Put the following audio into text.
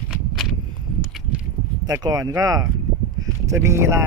แต่ก่อนก็ จะมีลาน